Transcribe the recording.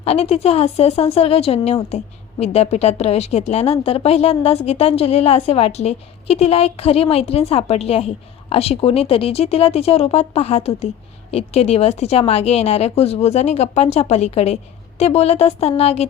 आणि तिचे हास्य संसर्गजन्य होते. विद्यापीठात प्रवेश घेतल्यानंतर पहिल्यांदाच गीतांजलीला असे वाटले की तिला एक खरी मैत्रीण सापडली आहे, अशी कोणीतरी जी तिला तिच्या रूपात पाहत होती. इतके दिवस तिच्या मागे येणाऱ्या कुजबूज आणि गप्पांच्या पलीकडे. ते बोलत असताना.